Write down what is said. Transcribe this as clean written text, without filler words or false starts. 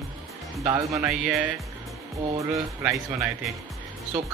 दाल बनाई है और राइस बनाए थे। सो।